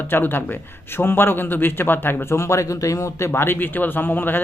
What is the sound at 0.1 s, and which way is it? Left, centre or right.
Speech, left.